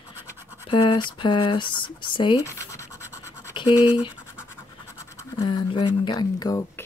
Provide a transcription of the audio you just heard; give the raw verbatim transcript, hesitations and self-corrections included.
Purse, purse, safe, key, and ring and gold.